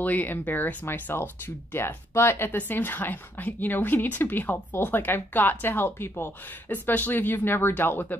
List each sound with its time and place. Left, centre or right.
0.0 s speech: left
2.7 s speech: left